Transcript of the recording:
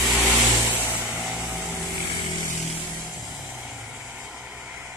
(no speech)